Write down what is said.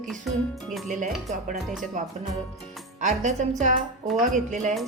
किसून घेतलेला आहे, तो आपण आता ह्याच्यात वापरणार आहोत. अर्धा चमचा ओवा घेतलेला आहे.